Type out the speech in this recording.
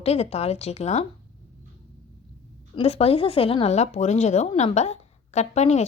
இதை தாளிச்சிக்கலாம். இந்த ஸ்பைசஸ் எல்லாம் நல்லா பொரிஞ்சதும் நம்ம கட் பண்ணி.